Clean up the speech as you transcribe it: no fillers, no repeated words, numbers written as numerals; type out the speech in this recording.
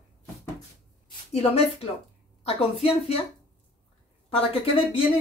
Y lo mezclo a conciencia para que quede bien.